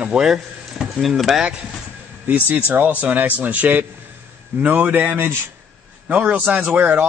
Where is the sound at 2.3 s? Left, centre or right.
Right.